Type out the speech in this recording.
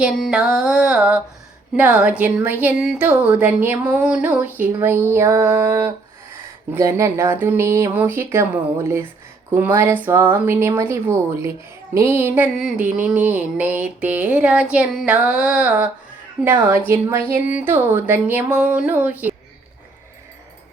నా జన్మ ఎంతో ధన్యమౌను శివయ్యా. గణనాథునే మోహికమోలే కుమారస్వామిని మలివోలే నీ నందిని నేనైతే రాజన్నా, నా జన్మ ఎంతో ధన్యమౌను.